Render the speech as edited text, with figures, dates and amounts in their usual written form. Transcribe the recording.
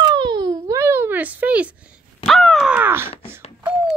Right over his face. Ah!